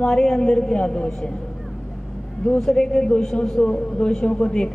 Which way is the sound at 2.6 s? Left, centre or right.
Centre.